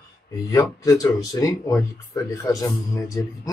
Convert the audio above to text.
هي 23، وهاد الكفة اللي خارجه من هنا ديال.